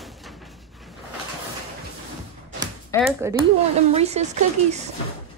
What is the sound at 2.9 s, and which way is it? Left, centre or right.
Speech, centre.